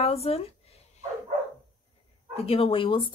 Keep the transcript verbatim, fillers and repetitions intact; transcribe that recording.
The giveaway will